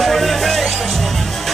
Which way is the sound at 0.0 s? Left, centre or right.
Centre.